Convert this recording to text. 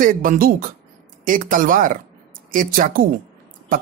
एक बंदूक, एक तलवार, एक चाकू।